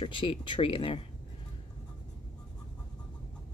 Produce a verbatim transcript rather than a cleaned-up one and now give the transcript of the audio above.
Tree in there.